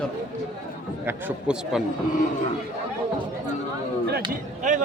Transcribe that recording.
155।